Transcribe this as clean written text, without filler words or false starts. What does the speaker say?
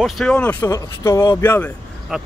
Postoji ono što objave, a